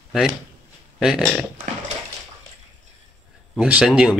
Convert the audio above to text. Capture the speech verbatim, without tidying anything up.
哎，哎哎，你个神经。